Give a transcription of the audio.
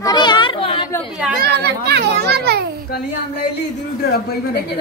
अरे यार आप लोग भी आ जाइए। कलिया हम लैली दूर पैबे नहीं।